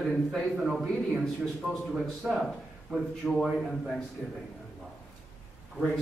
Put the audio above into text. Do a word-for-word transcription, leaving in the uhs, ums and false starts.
In faith and obedience, you're supposed to accept with joy and thanksgiving and love. Grace.